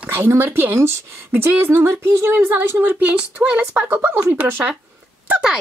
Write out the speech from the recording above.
Okej, numer 5. Gdzie jest numer 5? Nie umiem znaleźć numer 5. Twilight Sparkle, pomóż mi proszę. Tutaj!